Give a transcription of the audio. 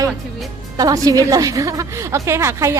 ตลอดชีวิต ตลอดชีวิตเลย โอเคค่ะ ใคร